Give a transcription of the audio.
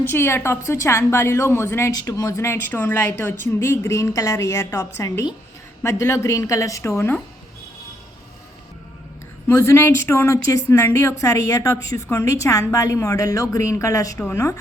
మంచి ear tops చాంద్బాలిలో moissanite స్టోన్లో అయితే వచ్చింది. Green colour ear tops అండి. మధ్యలో green colour stone, moissanite stone వచ్చేసిందండి. ఒకసారి ఇయర్ టాప్స్ చూసుకోండి. చాంద్బాలి మోడల్లో green colour stone.